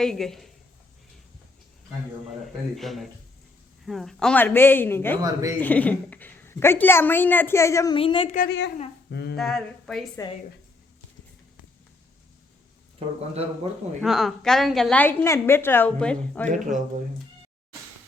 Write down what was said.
થઈ ગઈ. આજે અમારે પહેલી પેમેન્ટ. હા, અમાર બે ની કઈ. અમારે બે. કેટલા મહિના થયા જેમ મહેનત કરીએ ને તાર પૈસા આવ્યા. થોડુંક અંધારું પડતું હોય. હા, કારણ કે લાઈટ ને જ બેટરા ઉપર. બેટરા ઉપર.